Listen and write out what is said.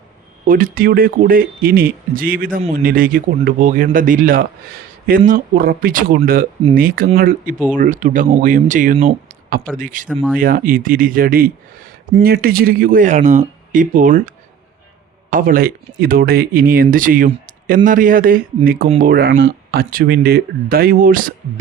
ഒരുത്തിയുടെ കൂടെ ഇനി ജീവിതം മുന്നിലേക്ക് കൊണ്ടുപോകേണ്ടതില്ല എന്ന് ഉറപ്പിച്ചുകൊണ്ട് നീക്കങ്ങൾ ഇപ്പോൾ തുടങ്ങുകയും ചെയ്യുന്നു. അപ്രതീക്ഷിതമായ ഈ തിരിച്ചടി ഞെട്ടിച്ചിരിക്കുകയാണ് ഇപ്പോൾ അവളെ. ഇതോടെ ഇനി എന്തു ചെയ്യും എന്നറിയാതെ നിൽക്കുമ്പോഴാണ് അച്ചുവിന്റെ ഡൈവോഴ്സ്.